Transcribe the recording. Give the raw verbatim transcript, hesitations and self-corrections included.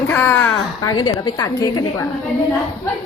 ค่ะไปกันเดี๋ยวเราไปตัดเค้กกันดีกว่า